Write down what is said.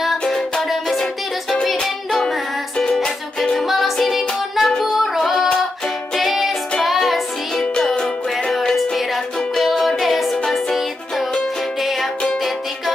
Todos mis sentidos van pidiendo más. Eso que tu malo sin ningún apuro. Despacito, quiero respirar tu cuello despacito. De aku.